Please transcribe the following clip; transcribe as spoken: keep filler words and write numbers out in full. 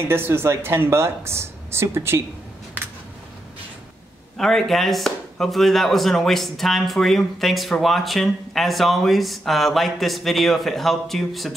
This was like ten bucks, super cheap. All right guys, hopefully that wasn't a waste of time for you. Thanks for watching. As always, uh, like this video if it helped you. Subscribe.